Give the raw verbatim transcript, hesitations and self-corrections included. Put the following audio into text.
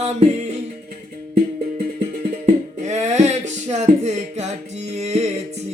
আমি একসাথে কাটিয়েছি।